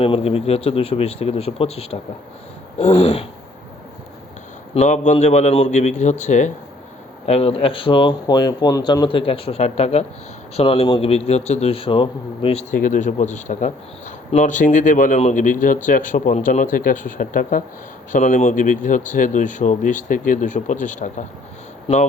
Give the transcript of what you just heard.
মুরগি বিক্রি হচ্ছে 220 থেকে 225 টাকা। নবাবগঞ্জে ব্রয়লার মুরগি বিক্রি হচ্ছে 155 থেকে 160 টাকা। সোনালী মুরগি বিক্রি হচ্ছে 220 থেকে 225 টাকা। নরসিংদীতে ব্রয়লার মুরগি বিক্রি হচ্ছে 155 থেকে 160 টাকা। সোনালী মুরগি বিক্রি হচ্ছে 220 থেকে 225 টাকা।